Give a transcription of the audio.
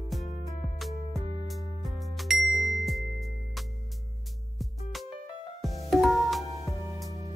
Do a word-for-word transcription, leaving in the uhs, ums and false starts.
(no speech)